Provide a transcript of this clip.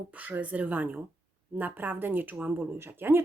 Przy zrywaniu naprawdę nie czułam bólu. Już jak ja nie